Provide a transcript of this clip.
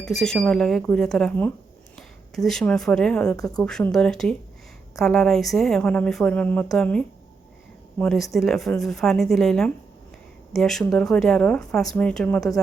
কিছু সময় লাগে ঘুরে রাখবো। কিছু সময় পরে খুব সুন্দর একটি কালার আইছে। এখন আমি পরিমাণ মতো আমি মরিচ দিলে পানি দিলাইলাম, দিয়া সুন্দর করে আরও 5 মিনিটের মতো।